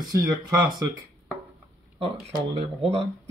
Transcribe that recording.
See the classic, oh, show the label, hold on.